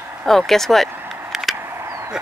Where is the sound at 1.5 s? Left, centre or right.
Right.